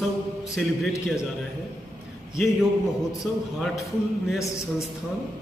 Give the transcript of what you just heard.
Celebrate किया जा रहा है। ये योग महोत्सव हार्टफुलनेस संस्थान।